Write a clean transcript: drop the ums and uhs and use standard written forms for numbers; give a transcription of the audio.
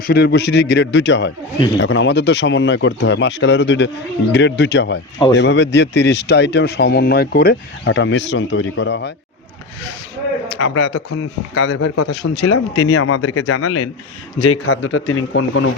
মসুরের ভুসির grade দুইটা হয়। এখন আমাদের তো সমন্বয় করতে হয়, মাসকালারও দুইটা গ্রেড দুইটা হয়। এভাবে দিয়ে 30টা আইটেম সমন্বয় করে একটা মিশ্রণ তৈরি করা হয়। আমরা এতক্ষণ কাদের ভাইয়ের কথা শুনছিলাম, তিনি আমাদেরকে জানালেন যে এই খাদ্যটা তিনি কোন কোন।